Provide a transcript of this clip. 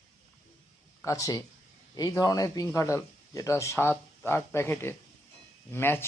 কাছে এই ধরনের পিঙ্ক কাঁঠাল যেটা 7-8 প্যাকেটের ম্যাচ।